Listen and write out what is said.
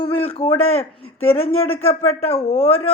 കൂടെ തിരഞ്ഞെടുക്കപ്പെട്ട ഓരോ.